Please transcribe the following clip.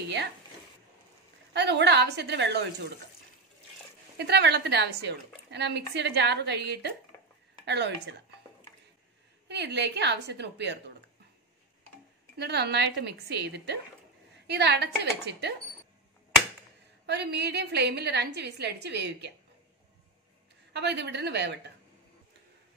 ചെയ്യുക. അതിന്റെ കൂടെ ആവശ്യത്തിന് വെള്ളം ഒഴിച്ചു കൊടുക്കുക. ഇത്ര വെള്ളത്തിന്റെ ആവശ്യമേ ഉള്ളൂ. ഞാൻ ആ മിക്സിയുടെ ജാറ് കഴുകിയിട്ട് വെള്ളം ഒഴിച്ചതാണ്. ഇനി ഇതിലേക്ക് ആവശ്യത്തിന് ഉപ്പ് ചേർത്ത് കൊടുക്കുക. എന്നിട്ട് നന്നായിട്ട് മിക്സ് ചെയ്തിട്ട് ഇത് അടച്ച് വെച്ചിട്ട് ഒരു മീഡിയം ഫ്ലെയിമിൽ ഒരു 5 വിസിലടിച്ച് വേവിക്കാം. അപ്പോൾ ഇത് ഇവിടെ നിന്ന് വേവട്ടെ.